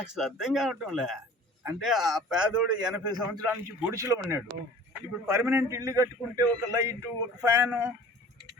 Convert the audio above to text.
అసలు అర్థం కావటంలే. అంటే ఆ పేదోడు 80 సంవత్సరాల నుంచి గుడిసెలో ఉన్నాడు. ఇప్పుడు పర్మనెంట్ ఇల్లు కట్టుకుంటే ఒక లైటు, ఒక ఫ్యాను.